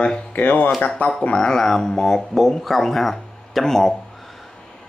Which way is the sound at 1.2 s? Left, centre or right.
Left.